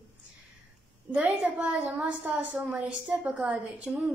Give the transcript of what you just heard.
د دې لپاره زما ستاسو مرسته پکار دی چې مونږ.